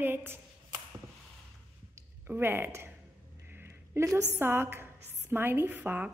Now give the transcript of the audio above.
It red. Little sock, smiley fox.